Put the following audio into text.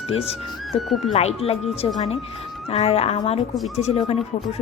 Stage, তো খুব light লাগিয়েছে ওখানে। আর আমারও খুব ইচ্ছে ছিল ওখানে ফটোশ্যুট।